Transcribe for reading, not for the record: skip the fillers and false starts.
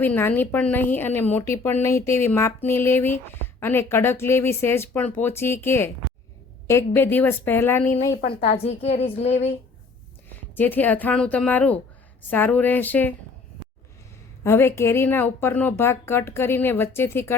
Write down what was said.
નાની પણ નહીં અને મોટી પણ નહીં તેવી માપની લેવી અને કડક લેવી, સહેજ પણ પોચી કે એક બે દિવસ પહેલાંની નહીં, પણ તાજી કેરી જ લેવી, જેથી અથાણું તમારું સારું રહેશે. હવે કેરીના ઉપરનો ભાગ કટ કરીને વચ્ચેથી કટ.